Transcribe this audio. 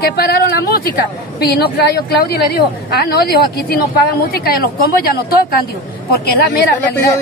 ¿Qué pararon la música? Vino Gallo Claudio y le dijo, ah, no, dijo, aquí si no pagan música y los combos ya no tocan, dijo, porque es la mera realidad.